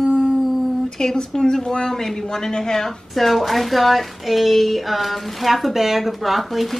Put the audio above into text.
Tablespoons of oil, maybe 1.5. So I've got a half a bag of broccoli.